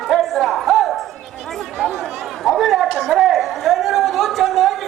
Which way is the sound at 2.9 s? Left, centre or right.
Centre.